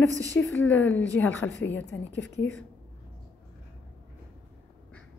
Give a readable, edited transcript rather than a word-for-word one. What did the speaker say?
نفس الشيء في الجهة الخلفية تاني كيف كيف.